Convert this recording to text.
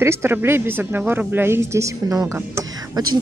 300 рублей без 1 рубля, их здесь много. Очень